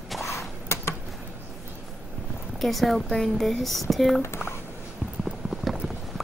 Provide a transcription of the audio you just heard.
Guess I'll burn this too.